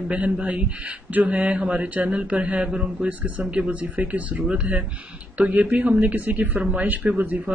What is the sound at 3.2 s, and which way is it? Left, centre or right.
Speech, right.